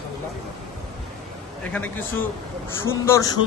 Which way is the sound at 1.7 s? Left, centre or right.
Centre.